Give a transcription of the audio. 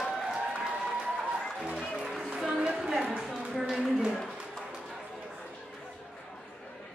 This is a song about the weather, song for a rainy day.